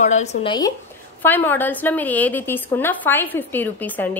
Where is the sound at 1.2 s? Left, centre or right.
Centre.